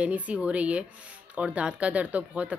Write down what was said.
सी हो रही है और दांत का दर्द तो बहुत।